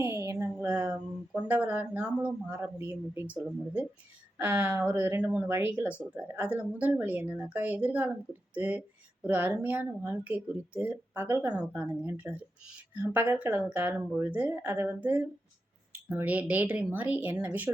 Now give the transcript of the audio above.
எண்ணங்களை கொண்டவராக நாமளும் மாற முடியும் அப்படின்னு சொல்லும் பொழுது ஒரு 2, 3 வழிகளை சொல்கிறாரு. அதில் முதல் வழி என்னன்னாக்கா, எதிர்காலம் குறித்து ஒரு அருமையான வாழ்க்கை குறித்து பகல் கனவு காணுங்கன்றாரு. பகல் கனவு காணும் பொழுது அதை வந்து நம்மளுடைய டே ட்ரீம் மாதிரி என்ன விஷுவல்.